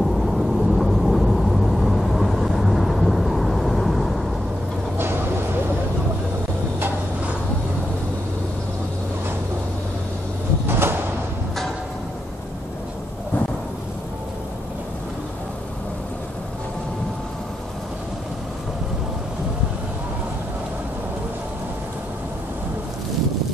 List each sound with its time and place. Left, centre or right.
0.0 s vehicle: centre
4.9 s vehicle: right
10.7 s sliding door: right